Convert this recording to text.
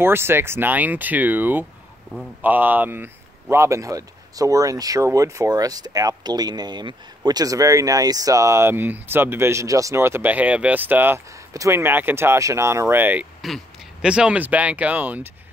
4692 Robin Hood. So we're in Sherwood Forest, aptly named, which is a very nice subdivision just north of Bahia Vista, between McIntosh and Honore. This home is bank owned.